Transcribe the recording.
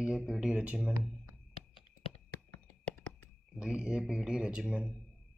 VAPD regimen. VAPD regimen.